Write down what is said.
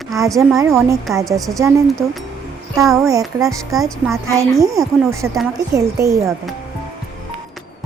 আজ আমার অনেক কাজ আছে জানেন তো, তাও একরাশ কাজ মাথায় নিয়ে এখন ওর সাথে আমাকে খেলতেই হবে।